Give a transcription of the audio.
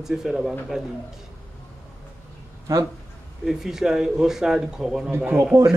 Tse fela ba nka link. E fihla ho hlaha di-corona. Di-corona.